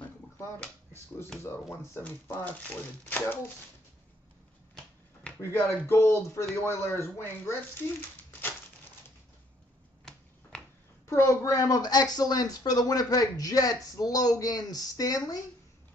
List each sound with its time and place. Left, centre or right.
1.4 s speech: left
2.3 s speech: left
5.4 s speech: left
11.1 s speech: left